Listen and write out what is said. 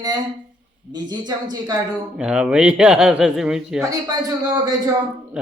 બીજી ચમચી કાઢું. હા ભાઈ, હા, સાચી. ફરી પાછું કહો કે જો.